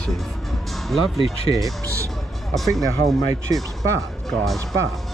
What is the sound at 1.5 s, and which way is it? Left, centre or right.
Speech, right.